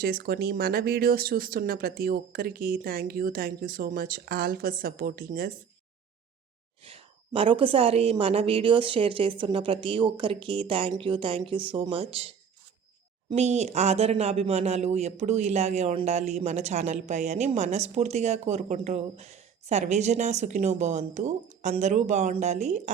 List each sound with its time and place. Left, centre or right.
0.0 s speech: right
6.8 s speech: right
13.3 s speech: right